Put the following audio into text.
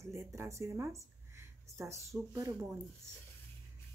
Letras y demás. Está súper bonito.